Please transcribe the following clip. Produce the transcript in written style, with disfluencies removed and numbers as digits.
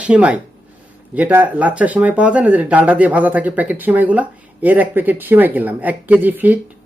সিমাই, যেটা লাচ্ছা সিমাই পাওয়া যায় না, যেটা ডালডা দিয়ে ভাজা থাকে প্যাকেট সিমাইগুলা, এর এক প্যাকেট সিমাই কিনলাম। 1 KG fit.